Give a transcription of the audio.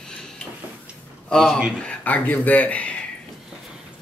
What you give it? I give that.